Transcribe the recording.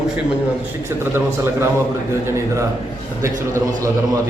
ಶ್ರೀ ಮಂಜುನಾಥ ಶ್ರೀ ಕ್ಷೇತ್ರ ಧರ್ಮಸ್ಥಳ ಗ್ರಾಮಾಭಿವೃದ್ಧಿ ಯೋಜನೆ ಇದರ ಅಧ್ಯಕ್ಷರು ಧರ್ಮಸ್ಥಳ.